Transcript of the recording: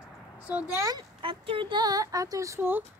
So then, after that, after school,